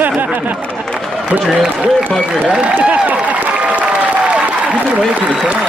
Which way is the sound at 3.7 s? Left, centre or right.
Right.